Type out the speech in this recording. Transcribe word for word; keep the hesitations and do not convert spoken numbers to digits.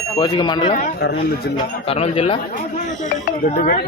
కోసిగి మండలం, కర్నూలు జిల్లా. కర్నూలు జిల్లా. దొడ్డి.